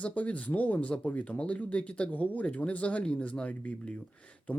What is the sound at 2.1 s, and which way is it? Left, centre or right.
Speech, left.